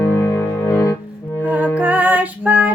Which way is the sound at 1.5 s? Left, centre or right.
Right.